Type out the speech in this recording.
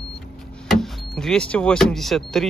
283.